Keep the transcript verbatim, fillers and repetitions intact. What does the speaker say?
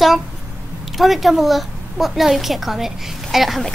So, comment down below. Well, no, you can't comment. I don't have my